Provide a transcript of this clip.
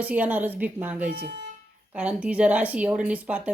येणारच भीक मागायची, कारण ती जर अशी एवढं निस्पातळ.